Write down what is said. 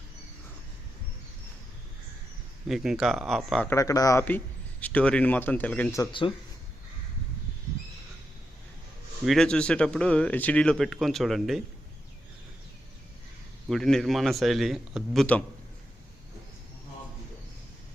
మీకు ఇంకా అక్కడక్కడ ఆపి స్టోరీని మొత్తం తిలకించవచ్చు. వీడియో చూసేటప్పుడు హెచ్డీలో పెట్టుకొని చూడండి. గుడి నిర్మాణ శైలి అద్భుతం.